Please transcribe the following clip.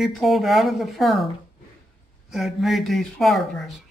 He pulled out of the firm that made these flower dresses.